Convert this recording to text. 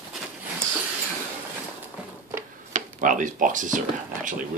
Wow, these boxes are actually